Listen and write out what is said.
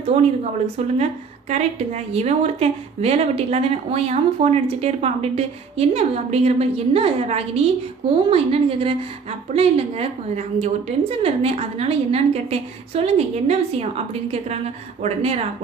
தோணி இருக்கும் அவளுக்கு சொல்லுங்கள். கரெக்டுங்க, இவன் ஒருத்தன் வேலை வெட்டி இல்லாதவன் ஓயாமல் ஃபோன் அடிச்சுட்டே இருப்பான் அப்படின்ட்டு. என்ன அப்படிங்கிற மாதிரி, என்ன ராகினி கோவமா என்னன்னு கேட்குற? அப்படிலாம் இல்லைங்க, நான் இங்கே ஒரு டென்ஷனில் இருந்தேன், அதனால என்னன்னு கேட்டேன், சொல்லுங்கள் என்ன விஷயம் அப்படின்னு கேட்குறாங்க. உடனே.